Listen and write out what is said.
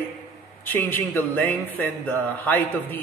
Changing the length and the height of the